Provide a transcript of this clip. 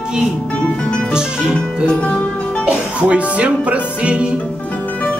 De chita. Foi sempre assim.